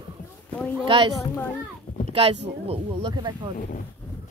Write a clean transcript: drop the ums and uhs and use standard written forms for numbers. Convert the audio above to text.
Guys, look at my phone.